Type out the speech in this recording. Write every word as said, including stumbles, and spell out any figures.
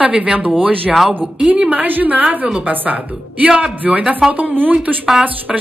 Está vivendo hoje algo inimaginável no passado. E óbvio, ainda faltam muitos passos para